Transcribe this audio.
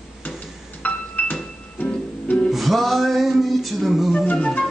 Fly me to the moon.